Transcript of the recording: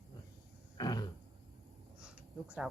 ลูกสาว